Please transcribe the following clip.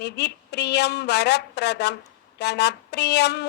நிதிப்பிரியம் வரப்பிரதம் கணப்பிரியம்.